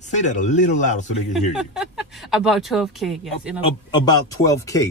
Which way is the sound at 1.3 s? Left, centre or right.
Centre.